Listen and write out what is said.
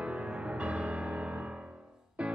(no speech)